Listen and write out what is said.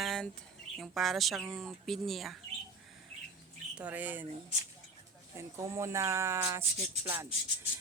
Yung para siyang pinya. Ito rin. Yan, common na snake plant.